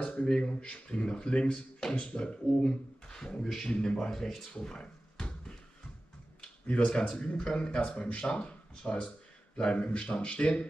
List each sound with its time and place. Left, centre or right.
0.0 s speech: left
4.1 s speech: centre
4.6 s a sound: centre
6.7 s speech: left